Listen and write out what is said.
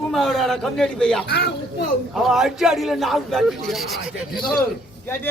உப்புமாவோட community பையா. அவன் அடிச்சு அடியில நாக்கு.